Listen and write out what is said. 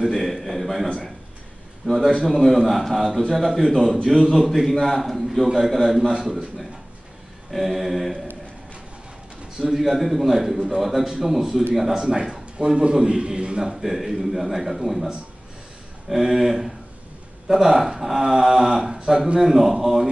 出てまいりません。私どものようなどちらかというと従属的な業界から見ますとですね、数字が出てこないということは、私ども数字が出せないと、こういうことになっているんではないかと思います。ただ、昨年の